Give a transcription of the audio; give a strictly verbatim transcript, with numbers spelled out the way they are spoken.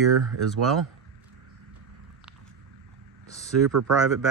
Here as well. Super private back.